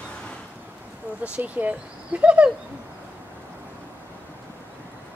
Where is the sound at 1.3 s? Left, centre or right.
Right.